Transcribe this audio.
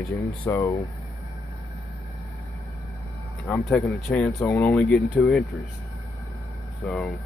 So I'm taking a chance on only getting 2 entries. So.